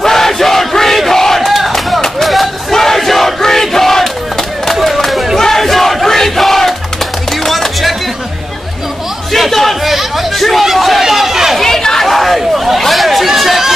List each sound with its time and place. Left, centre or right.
0.0 s battle cry: centre
1.4 s crowd: centre
2.2 s a sound: centre
2.7 s crowd: centre
4.8 s a sound: centre
5.4 s battle cry: centre
7.4 s music: centre
9.3 s a sound: centre
9.8 s hubbub: centre
11.0 s chatter: centre
11.6 s chatter: centre
12.1 s chatter: centre